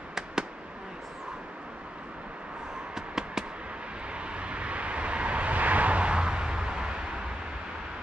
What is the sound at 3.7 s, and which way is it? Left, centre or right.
Vehicle, right.